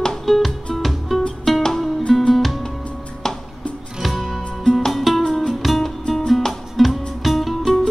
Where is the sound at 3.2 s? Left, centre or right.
Centre.